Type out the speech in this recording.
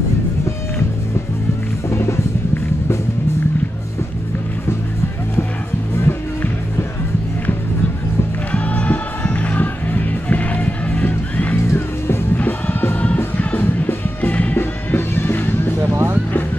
Der Marco.